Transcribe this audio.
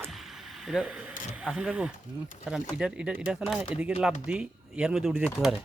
এটা আসেন কাকু, কারণ এটা আছে না, এদিকে লাভ দিই এর মধ্যে উঠে যেতে পারে।